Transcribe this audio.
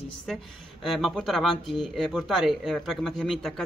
Esiste, ma portare avanti, portare pragmaticamente a